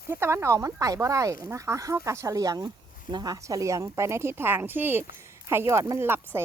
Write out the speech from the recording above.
ทิศตะวันออกมันไปบ่ได้นะคะเฮากะเฉลียงนะคะเฉลียงไปในทิศทางที่ให้ยอดมันรับแส